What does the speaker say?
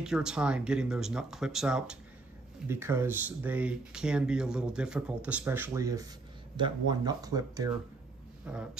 Your time getting those nut clips out, because they can be a little difficult, especially if that one nut clip there